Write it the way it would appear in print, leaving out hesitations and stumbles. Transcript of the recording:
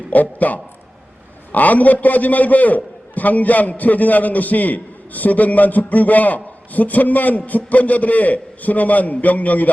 없다. 아무것도 하지 말고 당장 퇴진하는 것이 수백만 촛불과 수천만 주권자들의 준엄한 명령이다.